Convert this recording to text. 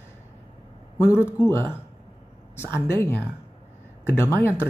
Menurut gua, seandainya kedamaian